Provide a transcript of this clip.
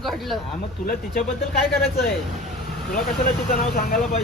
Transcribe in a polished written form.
घडलं. हा, मग तुला तिच्याबद्दल काय करायचं आहे? तुला कशाला तिचं नाव सांगायला पाहिजे?